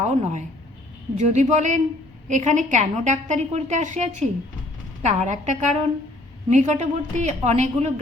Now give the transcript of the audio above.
নয়। যদি বলেন এখানে কেন ডাক্তারি করিতে আসিয়াছি, তার একটা কারণ নিকটবর্তী অনেকগুলো।